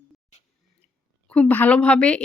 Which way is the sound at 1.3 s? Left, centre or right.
Left.